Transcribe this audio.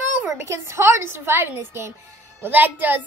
Over because it's hard to survive in this game. Well, that does